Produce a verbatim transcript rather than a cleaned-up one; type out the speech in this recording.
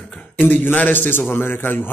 In the United States of America, you